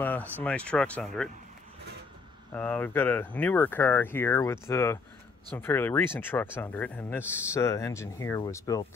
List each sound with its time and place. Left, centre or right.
0.0 s speech: centre
2.5 s speech: centre